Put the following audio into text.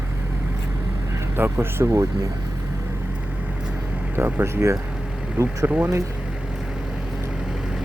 Також сьогодні. Також є дуб червоний.